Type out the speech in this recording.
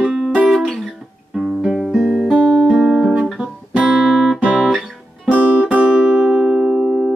(no speech)